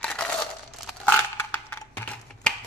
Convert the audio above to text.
(no speech)